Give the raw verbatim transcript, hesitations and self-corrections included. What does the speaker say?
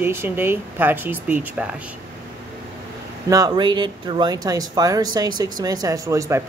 Day, Patchy's Beach Bash. Not rated, the running time is five hundred seventy-six minutes and it's released by